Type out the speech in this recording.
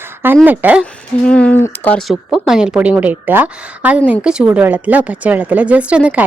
എന്നിട്ട് കുറച്ച് ഉപ്പും മഞ്ഞൾപ്പൊടിയും കൂടെ ഇട്ടുക. അത് നിങ്ങൾക്ക് ചൂടുവെള്ളത്തിലോ പച്ചവെള്ളത്തിലോ ജസ്റ്റ് ഒന്ന്